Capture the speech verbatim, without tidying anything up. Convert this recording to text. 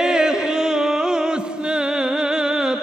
हुस्न।